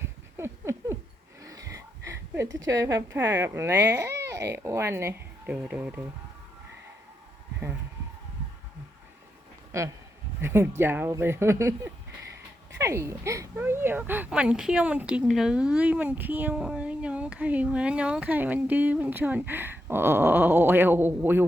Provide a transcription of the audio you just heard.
เพื่อจะช่วยพับผ้ากับแน่ไอ้อ้วนเนี่ยดูดูดู อ่ะ ยาวไป ไข่ มันเคี้ยวมันจริงเลย มันเคี้ยวเอ้ยน้องไข่วะน้องไข่มันดื้อมันชน โอ้ยโอ้ย